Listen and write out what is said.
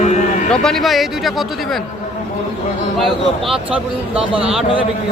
রব্বানি ভাই, এই দুইটা কত দিবেন? ভাই, ওগুলো 5-6 পর্যন্ত দাম বলে, 8 হলে বিক্রি।